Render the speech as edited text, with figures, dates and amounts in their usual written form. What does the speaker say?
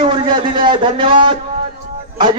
ऊर्जा दिली आहे. धन्यवाद.